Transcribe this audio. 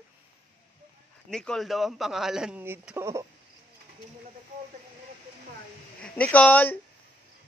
Nicole daw ang pangalan nito. Nicole!